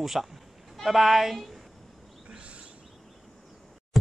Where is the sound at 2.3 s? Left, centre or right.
Right.